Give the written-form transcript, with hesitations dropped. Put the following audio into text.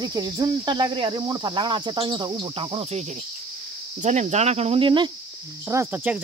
खिरी झुंड लग रही अरे मुंड पर लगना छे तो यूं तो उबो टाकणो छे खिरी जने जाना खण हुंदी न रास्ता चेक।